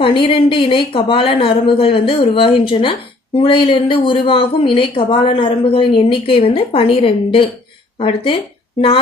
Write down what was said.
12 இணை கபால நரம்புகள் வந்து உருவாகின்றன. மூளையிலிருந்து உருவாகும் இணை கபால நரம்புகளின் எண்ணிக்கை வந்து 12. அடுத்து.